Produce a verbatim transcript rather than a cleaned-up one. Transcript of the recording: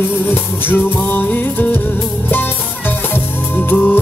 Cumaydı.